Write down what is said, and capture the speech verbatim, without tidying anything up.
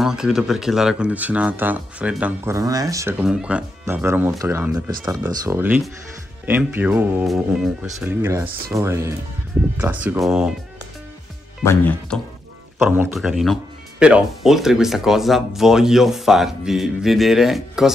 Non ho capito perché l'aria condizionata fredda ancora non esce, comunque davvero molto grande per star da soli. E in più questo è l'ingresso e classico bagnetto, però molto carino. Però oltre questa cosa voglio farvi vedere cosa